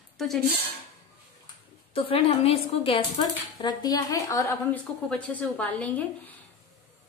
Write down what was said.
तो चलिए, तो फ्रेंड हमने इसको गैस पर रख दिया है और अब हम इसको खूब अच्छे से उबाल लेंगे।